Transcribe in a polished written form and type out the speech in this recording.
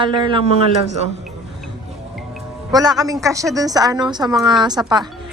Dollar lang, mga loves, oh. Wala kaming kasya dun sa ano, sa mga sapa.